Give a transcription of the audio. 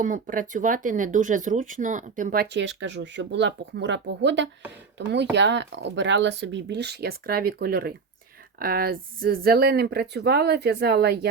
Працювати не дуже зручно, тим паче я ж кажу, що була похмура погода, тому я обирала собі більш яскраві кольори. З зеленим працювала, в'язала я.